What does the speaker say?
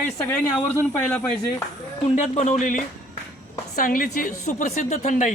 सगळ्यांनी आवर्जून पाहायला पाहिजे. कुंड्यात बनवलेली सांगलीची सुप्रसिद्ध थंडाई.